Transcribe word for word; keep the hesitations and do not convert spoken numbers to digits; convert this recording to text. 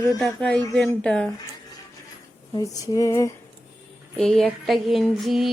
টাকা এই প্যান্টটা হয়েছে। এই একটা গেঞ্জি।